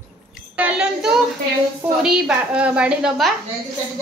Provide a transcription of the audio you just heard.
ଚାଲନ୍ତୁ ପୁରୀ ବାଢ଼ି ଦବା।